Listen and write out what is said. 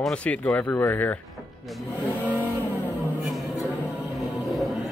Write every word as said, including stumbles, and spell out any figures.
I want to see it go everywhere here. Yeah, me too.